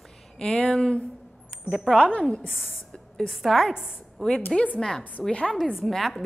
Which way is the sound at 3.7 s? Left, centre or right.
Centre.